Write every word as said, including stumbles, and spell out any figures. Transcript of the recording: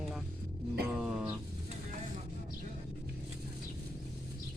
นะ บ่.